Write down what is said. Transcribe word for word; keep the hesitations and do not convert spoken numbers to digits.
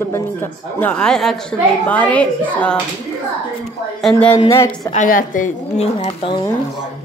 No, I actually bought it. So, and then next I got the new headphones.